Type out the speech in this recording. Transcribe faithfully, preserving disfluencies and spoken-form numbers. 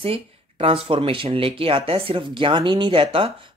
से ट्रांसफॉर्मेशन लेके आता है। सिर्फ ज्ञान ही नहीं रहता।